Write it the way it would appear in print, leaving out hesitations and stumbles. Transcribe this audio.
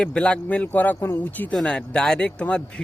Blackmail করা কোনো উচিত না। ডাইরেক্ট তোমার।